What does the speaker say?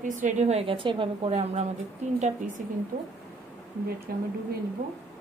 Piece ready হয়ে গেছে। এভাবে করে আমরা আমাদের তিনটা পিসই কিন্তু ব্রেড ক্রামে ডুবিয়ে নিব।